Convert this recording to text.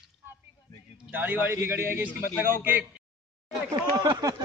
दाढ़ी वाड़ी बिगड़ जाएगी इसकी, मत लगाओ केक।